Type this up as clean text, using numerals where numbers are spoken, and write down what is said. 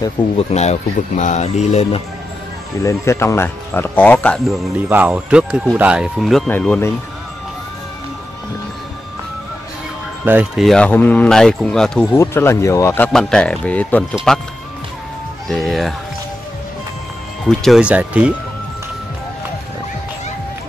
Cái khu vực này là khu vực mà đi lên phía trong này và có cả đường đi vào trước cái khu đài phun nước này luôn đấy. Đây thì hôm nay cũng thu hút rất là nhiều các bạn trẻ về Tuần Châu Park để vui chơi giải trí.